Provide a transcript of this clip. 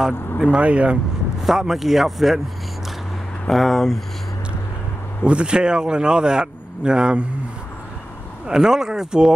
In my Thought Monkey outfit, with the tail and all that. I don't look like a fool.